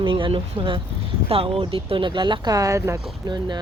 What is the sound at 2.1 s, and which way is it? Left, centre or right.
Speech, right.